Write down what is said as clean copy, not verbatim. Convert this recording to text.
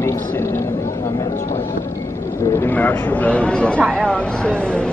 Mest sælgende, den karameltryk. Det er mørk chokolade. Så tager jeg også.